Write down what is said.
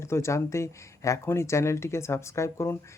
জানতে এখনই চ্যানেলটিকে সাবস্ক্রাইব করুন।